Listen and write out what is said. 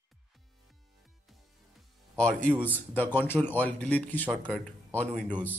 Or use the Ctrl-Alt-Delete key shortcut on Windows.